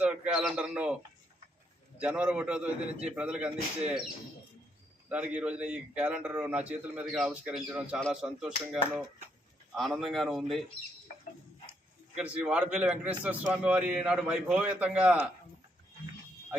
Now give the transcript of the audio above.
క్యాలెండర్ను జనవరి 1వ తేదీ నుంచి ప్రజలకు అందించే దానికి ఈ రోజున ఈ క్యాలెండర్ నా చేతుల మీదుగా ఆవిష్కరించడం చాలా సంతోషంగాను ఆనందంగాను ఉంది. ఇక్కడ శ్రీ వాడపల్లి వెంకటేశ్వర స్వామి వారి ఈనాడు వైభవపేతంగా.